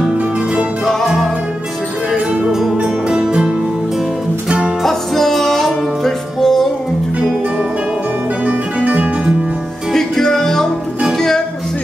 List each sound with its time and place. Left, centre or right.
1.0 s music: centre
2.5 s music: centre; by 4.7 s right
4.8 s music: centre
8.5 s music: right
9.9 s music: centre